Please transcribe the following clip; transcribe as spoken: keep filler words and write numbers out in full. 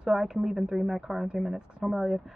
So I can leave in three my car in three minutes. Because normally I leave.